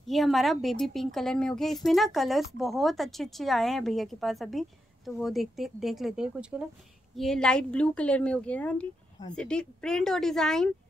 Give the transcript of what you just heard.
ये हमारा baby pink colour में हो गया। इसमें ना कलर्स बहुत अच्छे अच्छे आए हैं भैया के पास अभी, तो वो देख लेते हैं कुछ कलर। ये light blue colour में हो गया ना आंटी, प्रिंट और डिज़ाइन।